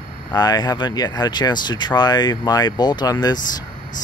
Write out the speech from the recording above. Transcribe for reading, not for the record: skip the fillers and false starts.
I haven't yet had a chance to try my bolt on this.